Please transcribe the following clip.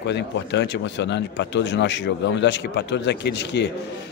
Coisa importante, emocionante para todos nós que jogamos. Acho que para todos aqueles que